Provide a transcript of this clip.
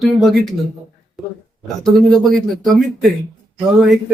तुम्ही बघितलं, आता तुम्ही जर बघितलं, कमीत ते जवळजवळ एक.